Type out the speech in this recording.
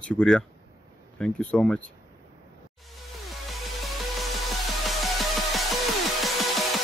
शुक्रिया, thank you so much.